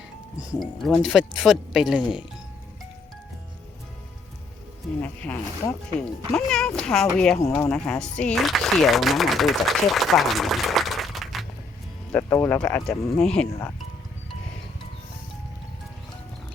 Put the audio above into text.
โอ้โหล้วนฟึดๆไปเลย นี่นะคะก็คือมะนาวคาเวียร์ของเรานะคะ สีเขียวนะคะ ดูจากเชือกฟาง แต่โตแล้วก็อาจจะไม่เห็นละ